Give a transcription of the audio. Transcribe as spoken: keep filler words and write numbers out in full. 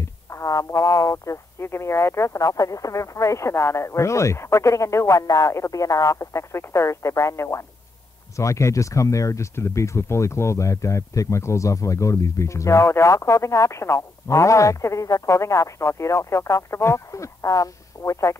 Um, well, I'll just, you give me your address, and I'll send you some information on it. We're Really? Just, we're getting a new one. Uh, it'll be in our office next week, Thursday, brand new one. So I can't just come there just to the beach with fully clothed. I have to, I have to take my clothes off if I go to these beaches, right? No, they're all clothing optional. All our Oh, really? activities are clothing optional. If you don't feel comfortable, um, which I